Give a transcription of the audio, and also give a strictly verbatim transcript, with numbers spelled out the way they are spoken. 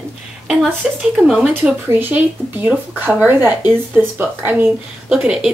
And let's just take a moment to appreciate the beautiful cover that is this book. I mean, look at it. It